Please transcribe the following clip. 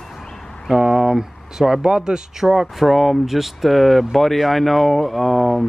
So I bought this truck from just a buddy I know.